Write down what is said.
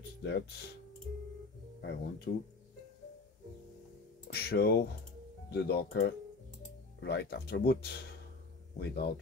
That I want to show the Docker right after boot without